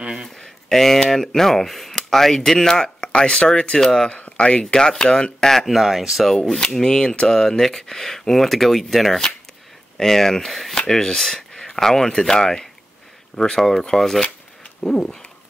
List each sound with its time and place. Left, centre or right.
0.7 s speech: centre
4.7 s speech: centre
5.7 s speech: centre
6.7 s speech: centre